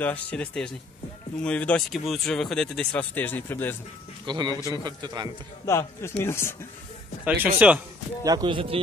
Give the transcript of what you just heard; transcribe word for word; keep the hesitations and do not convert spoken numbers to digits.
Аж через тиждень. Думаю, відосики будуть вже виходити десь раз в тиждень приблизно. Коли ми будемо ходити тренити. Да, плюс-мінус. Так що все. Дякую за тренування.